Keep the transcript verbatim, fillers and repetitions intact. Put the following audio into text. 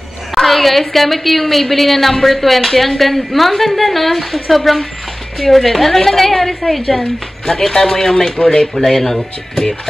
Hi guys, gamit ko yung Maybelline na number twenty. Ang ganda, ang ganda no? Sobrang pure red. Ano nangyayari sa'yo dyan? Nakita mo yung may kulay pula yan ng chick lip.